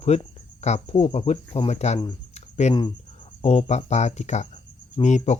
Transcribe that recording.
พฤติกับผู้ประพฤติพรหมจรรย์เป็นโอปปาติกะ มีปก